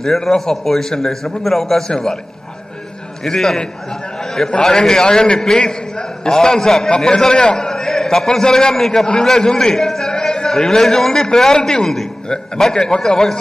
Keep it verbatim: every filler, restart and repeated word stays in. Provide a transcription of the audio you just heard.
Leader of opposition లేచినప్పుడు మీరు అవకాశం ఇవ్వాలి. ఇది ఎప్పుడు ఆగండి, ఆగండి ప్లీజ్. ఇస్తాను సార్, తప్పనిసరిగా తప్పనిసరిగా మీకు ప్రివిలేజ్ ఉంది, ప్రివిలేజ్ ఉంది, ప్రయారిటీ ఉంది. బట్ ఒక ఒక.